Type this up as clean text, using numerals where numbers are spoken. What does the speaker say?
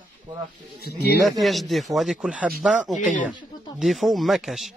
ما فيهاش défaut، هذه كل حبه نقية، défaut ما كاش.